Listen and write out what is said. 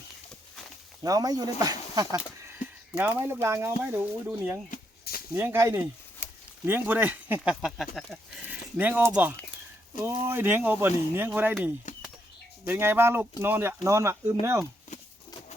เหงาไหมอยู่ในป่า เหงาไหมลูกหลานเหงาไหมดูอุ้ยดูเหนียง เหนียงใครนี่ เหนียงผู้ใด เหนียงโอบบ่ โอ้ยเหนียงโอบบ่นี่เหนียงผู้ใดนี่ เป็นไงบ้างลูกนอนเนี่ยนอนมาอึมแล้ว